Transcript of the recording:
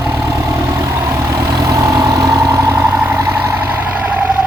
(no speech)